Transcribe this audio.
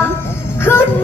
Good.